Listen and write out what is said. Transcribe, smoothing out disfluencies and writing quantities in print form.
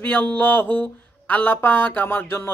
আল্লাহু, আল্লাহ পাক আমার জন্য।